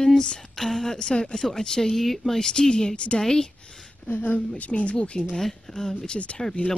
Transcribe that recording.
So I thought I'd show you my studio today, which means walking there, which is terribly long.